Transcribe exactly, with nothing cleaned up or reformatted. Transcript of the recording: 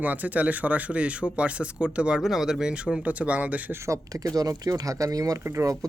আছে, চাইলে সরাসরি এসেও পারচেস করতে পারবেন। আমাদের মেইন শোরুমটা হচ্ছে বাংলাদেশের সব থেকে জনপ্রিয় ঢাকা নিউ মার্কেটের অপোজিট।